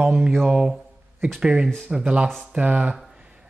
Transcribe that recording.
From your experience of the last